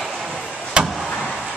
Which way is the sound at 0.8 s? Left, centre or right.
Centre.